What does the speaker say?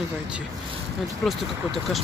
Зайти. Ну, это просто какой-то кошмар.